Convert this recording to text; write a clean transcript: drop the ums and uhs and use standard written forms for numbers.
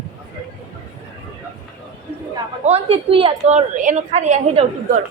অন্তে তুই আর তোর এনো খারিয়া হেটাও একটু ধর।